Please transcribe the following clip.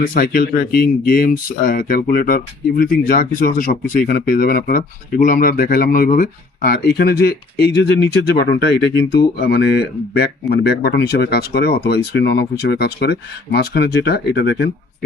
Cycle tracking, games, calculator, everything যা কিছু আছে সব কিছু এখানে পেয়ে যাবেন আপনারা। এগুলো আমরা আর দেখাইলাম না ওইভাবে। আর এখানে যে এই যে যে নিচের যে বাটনটা, এটা কিন্তু মানে ব্যাক বাটন হিসেবে কাজ করে অথবা screen on of হিসেবে কাজ করে। মাঝখানে যেটা, এটা দেখেন।